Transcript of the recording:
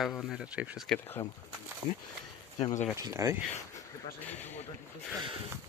One raczej wszystkie tak samo. Nie? Idziemy zobaczyć dalej. Chyba że nie było do nich dostępu.